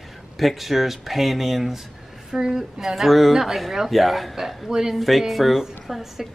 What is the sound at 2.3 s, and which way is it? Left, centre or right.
Speech, centre.